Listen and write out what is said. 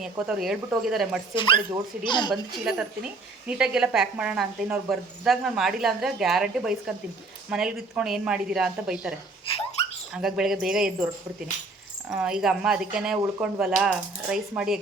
ಯಾಕೋತ ಅವ್ರು ಹೇಳ್ಬಿಟ್ಟು ಹೋಗಿದ್ದಾರೆ, ಮಡ್ಸಿ ಒಂದು ಕಡೆ ಜೋಡಿಸಿಡಿ, ನಾನು ಬಂದು ಚೀಲ ತರ್ತೀನಿ, ನೀಟಾಗೆಲ್ಲ ಪ್ಯಾಕ್ ಮಾಡೋಣ ಅಂತ. ಇನ್ನು ಅವ್ರು ಬರ್ದಾಗ ನಾನು ಮಾಡಿಲ್ಲ ಅಂದರೆ ಗ್ಯಾರಂಟಿ ಬೈಸ್ಕೊಂತೀನಿ, ಮನೇಲಿ ಇತ್ಕೊಂಡು ಏನು ಮಾಡಿದ್ದೀರಾ ಅಂತ ಬೈತಾರೆ. ಹಂಗಾಗಿ ಬೆಳಗ್ಗೆ ಬೇಗ ಎದ್ದು ಹೊರಟ್ಬಿಡ್ತೀನಿ. ಈಗ ಅಮ್ಮ ಅದಕ್ಕೇ ಉಳ್ಕೊಂಡ್ವಲ್ಲ, ರೈಸ್ ಮಾಡಿ.